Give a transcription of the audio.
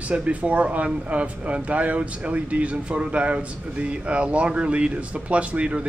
Said before on diodes, LEDs, and photodiodes, the longer lead is the plus lead or the